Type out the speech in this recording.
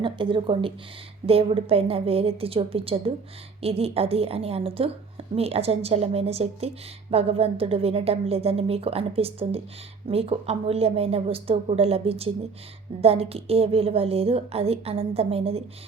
ఎదుర్కోండి. దేవుడిపైన వేలెత్తి చూపించొద్దు. ఇది అది అని అనొద్దు. మీ అచంచలమైన శక్తి భగవంతుడు వినటం లేదని మీకు అనిపిస్తుంది. మీకు అమూల్యమైన వస్తువు కూడా లభించింది. దానికి ఏ విలువ లేదు. అది అనంతమైనది.